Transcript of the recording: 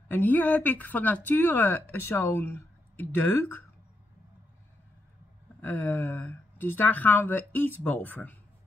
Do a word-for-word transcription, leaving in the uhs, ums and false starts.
En hier heb ik van nature zo'n deuk. Uh, dus daar gaan we iets boven.